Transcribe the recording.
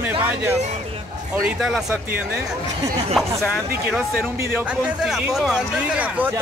Me vayas. Ahorita las atiende. Sandy, quiero hacer un video contigo, amiga.